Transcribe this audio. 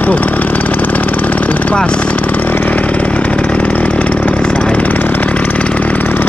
Tuh. Lepas. Sayang.